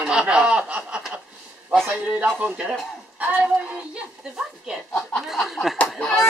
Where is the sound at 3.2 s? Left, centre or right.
Right.